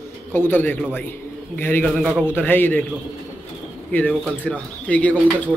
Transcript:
कबूतर देख लो भाई, गहरी गर्दन का कबूतर है, ये देख लो, ये देखो कलसिरा। एक ये कबूतर छोड़।